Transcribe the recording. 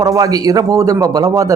ಪರವಾಗಿ ಇರಬಹುದೆಂಬ ಬಲವಾದ.